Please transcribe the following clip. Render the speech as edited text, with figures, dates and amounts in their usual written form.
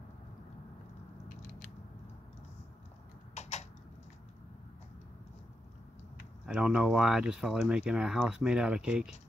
I don't know why, I just felt like making a house made out of cake.